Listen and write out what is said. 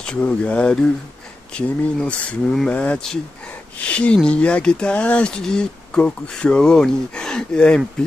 所がある君の住む街、日に焼けた時刻表に鉛筆。